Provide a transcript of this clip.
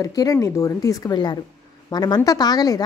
కిరణ్ని దూరం తీసుకువెళ్లారు. మనమంతా తాగలేదా?